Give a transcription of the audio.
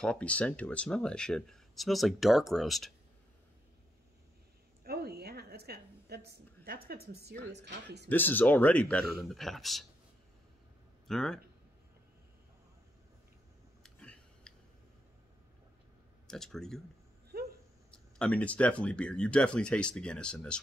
Coffee scent to it. Smell that shit. It smells like dark roast. Oh yeah, that's got some serious coffee smell. This is already better than the Pabst. All right. That's pretty good. I mean, it's definitely beer. You definitely taste the Guinness in this.